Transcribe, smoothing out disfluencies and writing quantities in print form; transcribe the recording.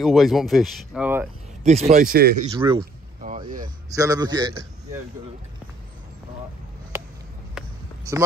Always want fish. All right. This place here is real. All right, yeah. Let's go and have a look at it. Yeah, we've got to look. All right. So.